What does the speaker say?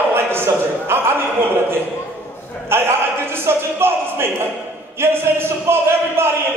I don't like this subject. I need a woman up here. This subject bothers me, man. You understand? This should bother everybody in